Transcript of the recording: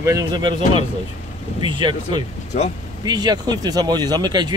Będę zamiaru zamarznąć. Piździ jak chuj. Co? Piździ jak chuj w tym samochodzie, zamykaj drzwi.